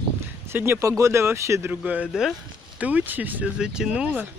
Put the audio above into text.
Сегодня погода вообще другая, да? Тучи, все затянуло.